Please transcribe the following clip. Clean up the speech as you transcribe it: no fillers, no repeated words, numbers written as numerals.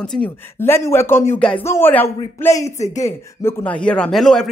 Continue. Let me welcome you guys. Don't worry, I will replay it again. Make una hear am. Hello, everybody.